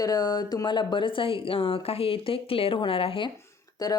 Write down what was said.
तर तुम्हाला बरंच काही इथे क्लिअर होणार आहे. तर.